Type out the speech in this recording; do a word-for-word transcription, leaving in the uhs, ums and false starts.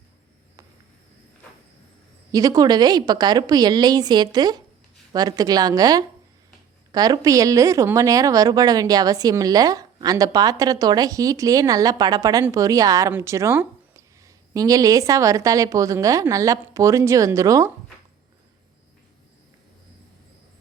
இது கூடவே இப்போ கருப்பு எள்ளையும் சேர்த்து வறுத்துக்கலாங்க. கருப்பு எள் ரொம்ப நேரம் வறுபட வேண்டிய அவசியம் இல்லை. அந்த பாத்திரத்தோட ஹீட்லேயே நல்லா படபடன்னு பொரிய ஆரம்பிச்சிரும். நீங்கள் லேசாக வறுத்தாலே போதுங்க, நல்லா பொரிஞ்சு வந்துடும்.